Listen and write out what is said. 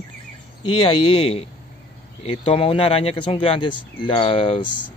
Y ahí toma una araña que son grandes, las